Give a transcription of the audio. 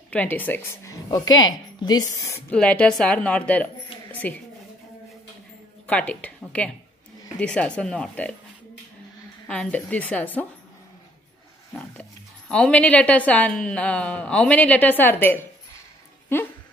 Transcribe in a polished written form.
26. Okay, these letters are not there. See, cut it. Okay, this also not there, and this also not there. How many letters are there?